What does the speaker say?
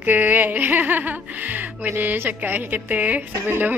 Ke kan? Boleh cakap akhir kata sebelum.